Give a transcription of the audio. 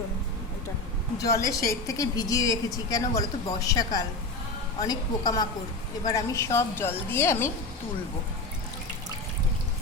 এটা জলে সেই থেকে ভিজিয়ে রেখেছি, কেন বলো তো? বর্ষাকাল, অনেক পোকামাকড়। এবার আমি সব জল দিয়ে আমি তুলবো।